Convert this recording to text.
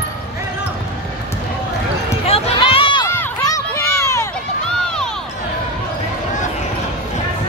Help him out! Help him! Get the ball!